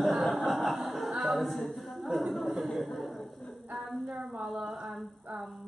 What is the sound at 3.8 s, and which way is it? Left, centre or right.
Speech, centre.